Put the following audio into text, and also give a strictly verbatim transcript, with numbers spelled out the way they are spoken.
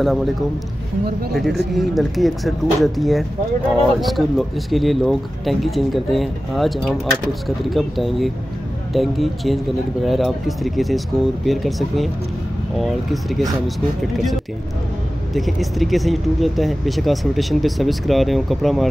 अस्सलाम वालेकुम। रेडिएटर की नलकी अक्सर टूट जाती है और इसको इसके लिए लोग टैंकी चेंज करते हैं। आज हम आपको इसका तरीका बताएंगे, टैंकी चेंज करने के बगैर आप किस तरीके से इसको रिपेयर कर सकते हैं और किस तरीके से हम इसको फिट कर सकते हैं। देखिए, इस तरीके से ये टूट जाता है। बेशक आप रोटेशन पे सर्विस करा रहे हो, कपड़ा मार।